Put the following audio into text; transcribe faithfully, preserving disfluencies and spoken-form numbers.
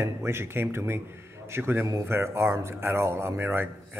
When she came to me, she couldn't move her arms at all. I mean, like.